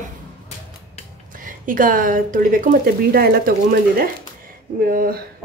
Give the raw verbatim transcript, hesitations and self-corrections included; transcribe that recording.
ಈಗ ತೊಳಿಬೇಕು. ಮತ್ತು ಬೀಡ ಎಲ್ಲ ತೊಗೊಂಬಂದಿದೆ.